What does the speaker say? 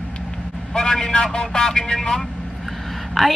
Parang ninakaw sa akin yan, ma'am. Ay,